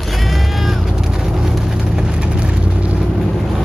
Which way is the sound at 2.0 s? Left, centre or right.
Right.